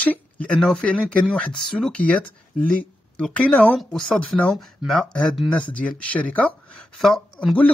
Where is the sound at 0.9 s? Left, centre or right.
Left.